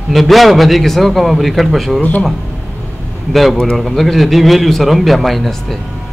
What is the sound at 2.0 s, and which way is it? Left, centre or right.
Speech, left.